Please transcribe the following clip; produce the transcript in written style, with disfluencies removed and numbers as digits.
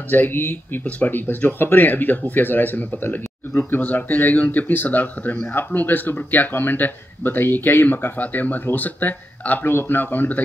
जाएगी peoples party के पास। जो खबरें अभी तक खुफिया ज़राए से हमें पता लगी, ग्रुप की वजारतें जाएगी, उनकी अपनी सदारत खतरे में। आप लोगों का इसके ऊपर क्या कमेंट है बताइए, क्या ये मकाफ़ात अमल हो सकता है? आप लोग अपना कमेंट बताइए।